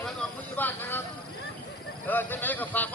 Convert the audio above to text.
ท่านรองผู้ใหญ่บ้านนะครับ เออ จังไดก็ฝาก